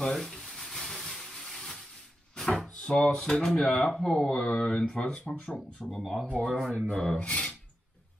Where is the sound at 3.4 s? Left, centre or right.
Centre.